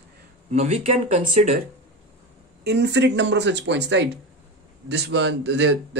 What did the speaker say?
Now we can consider infinite number of such points, right? This one, there